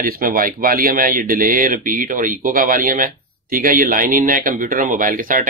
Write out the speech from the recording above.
जिसमें mic volume है, ये डिले, रिपीट और इको का वॉल्यूम है, ठीक है। ये लाइन इन है, कंप्यूटर और मोबाइल के साथ।